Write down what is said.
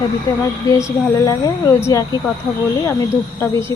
দিতে আমার বেশ ভালো লাগে। রোজই একই কথা বলি, আমি ধূপটা বেশি।